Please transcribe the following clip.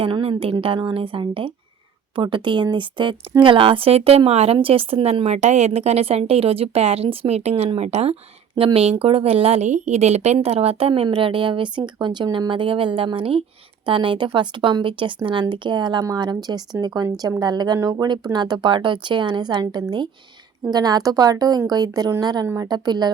నేను తింటాను అనేసి అంటే పొట్టు తీయంది ఇస్తే ఇంకా లాస్ట్ అయితే మారం చేస్తుందనమాట. ఎందుకనేసి అంటే ఈరోజు పేరెంట్స్ మీటింగ్ అనమాట. ఇంకా మేము కూడా వెళ్ళాలి. ఇది వెళ్ళిపోయిన తర్వాత మేము రెడీ అవ్వేసి ఇంకా కొంచెం నెమ్మదిగా వెళ్దామని దాన్ని అయితే ఫస్ట్ పంపించేస్తున్నాను. అందుకే అలా మారం చేస్తుంది కొంచెం డల్గా. నువ్వు కూడా ఇప్పుడు నాతో పాటు వచ్చేయ్ అనేసి అంటుంది. ఇంకా నాతో పాటు ఇంకో ఇద్దరు ఉన్నారనమాట పిల్లలు.